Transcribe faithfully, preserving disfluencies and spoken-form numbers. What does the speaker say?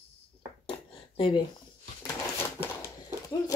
Maybe.